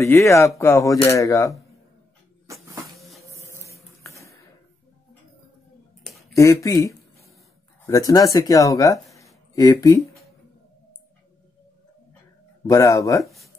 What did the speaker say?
ये आपका हो जाएगा एपी रचना से क्या होगा, एपी बराबर।